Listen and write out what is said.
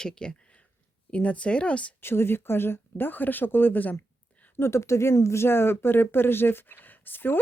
І на цей раз чоловік каже: "Да, хорошо, коли везем?" Ну, тобто він вже пережив з.